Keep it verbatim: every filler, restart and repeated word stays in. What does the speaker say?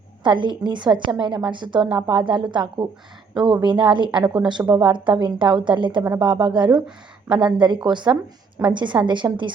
తల్లి, నీ స్వచ్ఛమైన మనసుతో నా పాదాలు తాకు. నువ్వు వినాలి అనుకున్న శుభవార్త వింటావు తల్లి. మన బాబాగారు మనందరి కోసం మంచి సందేశం తీసుకు.